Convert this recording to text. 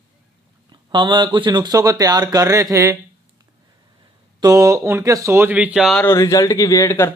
हम कुछ नुस्खों को तैयार कर रहे थे, तो उनके सोच विचार और रिजल्ट की वेट करते।